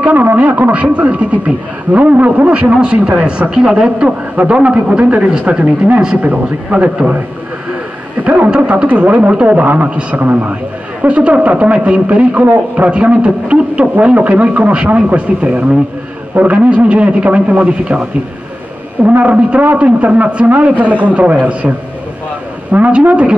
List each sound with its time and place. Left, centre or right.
0.0 s a man's voice: right
8.2 s a man's voice: right
19.0 s a man's voice: right